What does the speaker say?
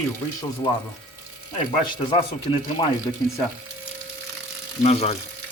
Вийшов з ладу. Ну, як бачите, засувки не тримають до кінця. На жаль.